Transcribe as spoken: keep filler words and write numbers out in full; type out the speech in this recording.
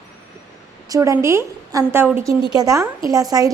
చూడండి, అంతా ఉడికింది కదా. ఇలా సైడ్.